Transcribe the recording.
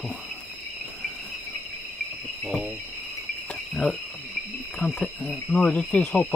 Ja. Jag kan möjligtvis hoppa.